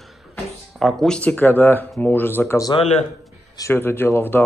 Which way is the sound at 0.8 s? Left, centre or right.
Centre.